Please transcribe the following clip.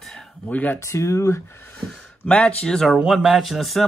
We got two matches, or one match and a